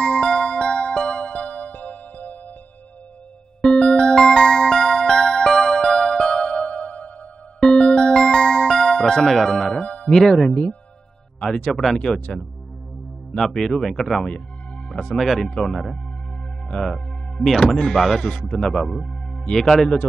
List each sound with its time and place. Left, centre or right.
0.0 s music: centre; by 2.3 s left
3.6 s music: centre; by 7.1 s left
7.6 s music: centre
10.0 s speech: centre
10.5 s a man's voice: left
11.7 s speech: centre
12.0 s a man's voice: centre
13.4 s speech: centre
14.9 s music: centre
15.1 s speech: centre